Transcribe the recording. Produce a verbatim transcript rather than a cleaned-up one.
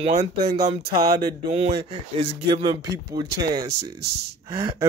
One thing I'm tired of doing is giving people chances. And